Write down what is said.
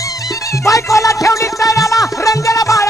बायकोला ठेवली तळ्याला रंगला बाळ.